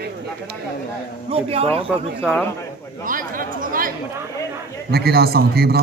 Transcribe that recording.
12-13 นักกีฬาสองทีม